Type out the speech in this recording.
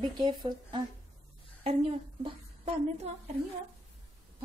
Be careful. ആ, ഇറങ്ങി വാ, ബാ ബാ, അമ്മയത്ത് വാ, ഇറങ്ങി വാ.